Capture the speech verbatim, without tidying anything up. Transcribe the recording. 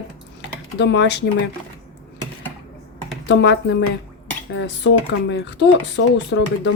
Домашніми томатними е, соками. Хто соус робить.